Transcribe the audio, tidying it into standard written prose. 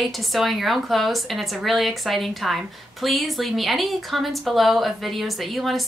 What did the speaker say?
To sewing your own clothes, and it's a really exciting time. Please leave me any comments below of videos that you want to